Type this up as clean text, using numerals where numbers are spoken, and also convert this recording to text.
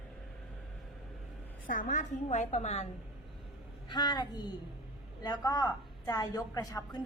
สามารถทิ้งไว้ประมาณ 5 นาที แล้วก็จะยกกระชับขึ้น